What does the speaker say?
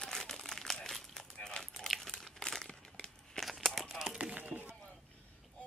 네, 내가 있고.